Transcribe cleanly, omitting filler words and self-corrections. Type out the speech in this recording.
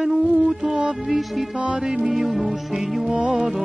Venuto a visitarmi un usignuolo.